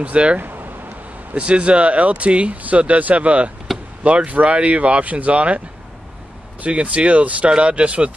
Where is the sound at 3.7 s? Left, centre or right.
Centre.